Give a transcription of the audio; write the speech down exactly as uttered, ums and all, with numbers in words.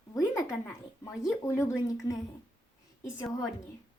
Ви на каналі Мої улюблені книги. І сьогодні